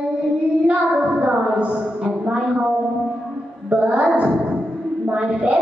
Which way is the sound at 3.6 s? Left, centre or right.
Right.